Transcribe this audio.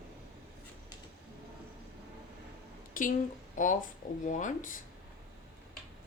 King of Wands.